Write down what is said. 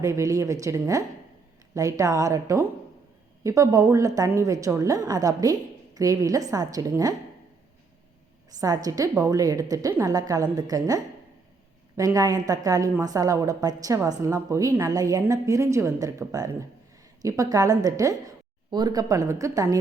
அப்படியே வெளியே வச்சிடுங்க. லைட்டாக ஆறட்டும். இப்போ பவுலில் தண்ணி வச்சோம்ல, அதை அப்படியே கிரேவியில் சாய்ச்சிடுங்க. சாய்ச்சிட்டு பவுலை எடுத்துட்டு நல்லா கலந்துக்கங்க. வெங்காயம், தக்காளி, மசாலாவோட பச்சை வாசனைலாம் போய் நல்லா எண்ணெய் பிரிஞ்சு வந்திருக்கு பாருங்கள். இப்போ கலந்துட்டு 1 கப் அளவுக்கு தண்ணி.